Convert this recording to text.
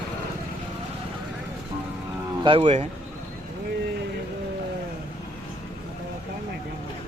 काय वय आहे? काय माहिती.